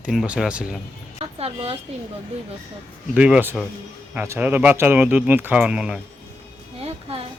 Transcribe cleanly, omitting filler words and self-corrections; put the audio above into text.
3 বছর আছিলেন। বাচ্চার বয়স 3 বছর, 2 বছর। 2 বছর। আচ্ছা, তো বাচ্চা তোমার দুধ মুধ খাওয়ান মনে হয়? হ্যাঁ, খায়।